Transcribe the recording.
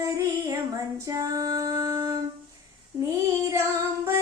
ಮಂಚ. ನೀರಾಂಬ.